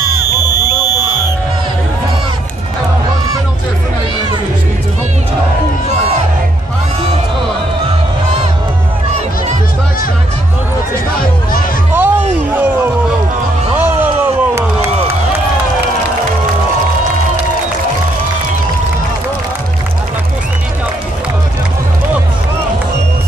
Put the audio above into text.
Wat een geweldenaar. Invallen en dan gewoon die penalty even nemen en erin schieten. Wat moet je dan cool zijn? Maar hij doet het gewoon. Het is tijd, scheids. Het is tijd. Oh. Dat kost niet.